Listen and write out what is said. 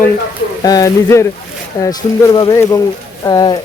নিজের সুন্দরভাবে এবং।